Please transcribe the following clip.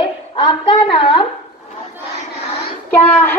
आपका नाम क्या है?